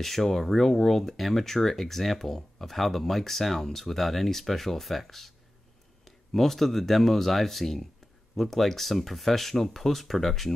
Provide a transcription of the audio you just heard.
To show a real-world amateur example of how the mic sounds without any special effects. Most of the demos I've seen look like some professional post-production.